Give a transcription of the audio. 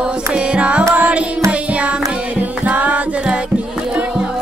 शेरा वाली मैया मेरी लाज रखियो।